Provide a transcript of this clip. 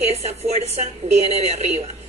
Esa fuerza viene de arriba.